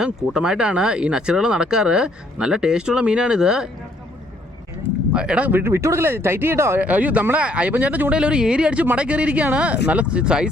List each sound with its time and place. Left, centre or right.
0.0 s speech: centre
5.1 s speech: right
5.5 s speech: right
6.7 s speech: right
8.1 s speech: centre